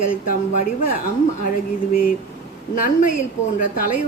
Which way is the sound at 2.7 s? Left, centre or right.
Left.